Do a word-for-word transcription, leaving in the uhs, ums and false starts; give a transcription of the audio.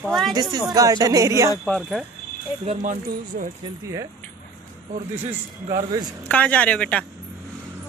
This is garden area. Park है, इधर मांटू जो है खेलती है। और this is garbage. कहाँ जा रहे हो बेटा?